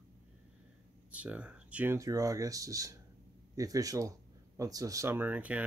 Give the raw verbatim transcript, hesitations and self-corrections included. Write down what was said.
It's uh, June through August is the official months of summer in Canada.